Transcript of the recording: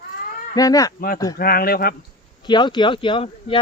เนี่ย มาถูกทางแล้วครับ เขียวเขียวเขียว